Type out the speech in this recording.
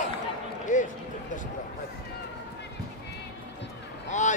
Ei, deixa. Hai.